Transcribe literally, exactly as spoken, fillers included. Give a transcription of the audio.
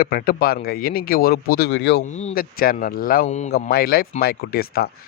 பண்ணிட்டு பாருங்கள். இன்றைக்கி ஒரு புது வீடியோ உங்கள் சேனலில் உங்கள் my life my குட்டீஸ் தான்.